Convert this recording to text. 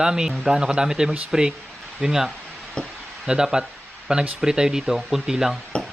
Gaano kadami tayo mag-spray. Yun nga, na dapat pag nag-spray tayo dito, kunti lang.